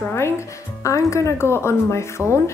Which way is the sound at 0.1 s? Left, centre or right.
Left.